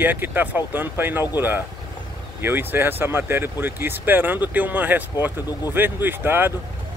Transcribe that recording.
É que está faltando para inaugurar. E eu encerro essa matéria por aqui, esperando ter uma resposta do governo do estado.